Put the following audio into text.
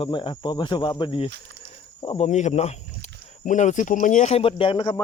เพราะปัสสาวะบ่ดี บ่มีครับเนาะ มื้อนั้นซื้อผมมาแย่ไข่มดแดงนะครับ